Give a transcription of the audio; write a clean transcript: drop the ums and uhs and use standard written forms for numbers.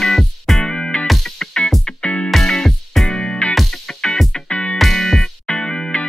(no speech)